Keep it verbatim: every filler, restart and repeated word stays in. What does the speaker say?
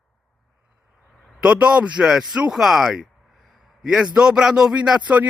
To dobrze, słuchaj. Jest dobra nowina, co nie.